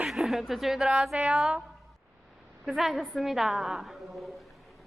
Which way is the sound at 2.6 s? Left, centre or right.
Centre.